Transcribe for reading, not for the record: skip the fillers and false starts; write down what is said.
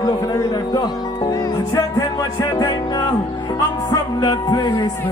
Love in real life, though. I chat and watch time now. I'm from that place.